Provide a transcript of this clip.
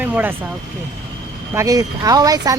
Modasa, okay. બાકી આવો ભાઈ.